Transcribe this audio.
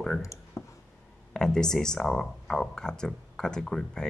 And this is our category page.